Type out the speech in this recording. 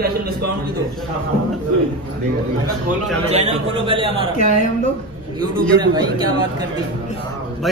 Special discount भी दो। Channel खोलो पहले हमारा। क्या है हम लोग यूट्यूबर है भाई, क्या बात कर दी।